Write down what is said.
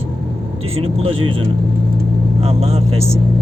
Düşünüp bulacağız onu. Allah affetsin.